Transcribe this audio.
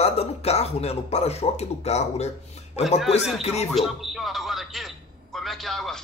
No carro, né? No para-choque do carro, né? É uma coisa incrível. Eu vou mostrar pro senhor agora aqui como é que a água.